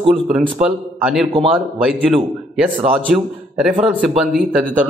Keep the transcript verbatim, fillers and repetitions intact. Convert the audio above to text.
School principal Anil Kumar, వైద్యులు yes Rajiv, referral సిబ్బంది తదితరులు.